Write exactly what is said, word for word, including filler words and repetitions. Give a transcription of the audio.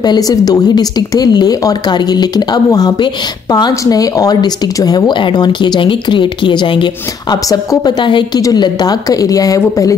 पहले सिर्फ दो ही डिस्ट्रिक्ट थे, लेह और कारगिल, लेकिन अब वहां पे पांच नए और डिस्ट्रिक्ट जो है वो एड ऑन किए जाएंगे, क्रिएट किए जाएंगे। आप सबको पता है कि जो लद्दाख का एरिया है वो पहले।